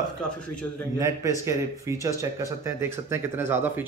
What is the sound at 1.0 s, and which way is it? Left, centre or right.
A man's voice, centre.